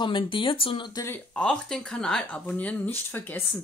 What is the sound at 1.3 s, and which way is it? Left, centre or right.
Speech, left.